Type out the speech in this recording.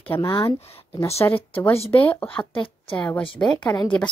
كمان نشرت وجبة وحطيت وجبة، كان عندي بس.